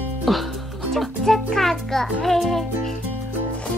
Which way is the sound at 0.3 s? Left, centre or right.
Centre.